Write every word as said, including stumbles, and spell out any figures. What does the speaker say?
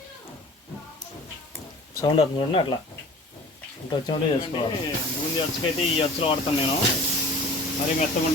Sound అవుతుంది చూడండి, అట్లా ఇంత వచ్చినప్పుడు చేసుకోవాలి. బూందీ అచ్చుకైతే ఈ అచ్చులు వాడతాను నేను. మరి మెత్తగా.